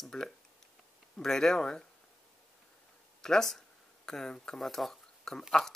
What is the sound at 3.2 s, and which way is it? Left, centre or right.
Speech, centre.